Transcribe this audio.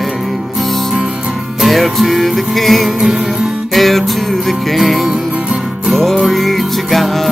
Hail to the King, hail to the King, glory to God.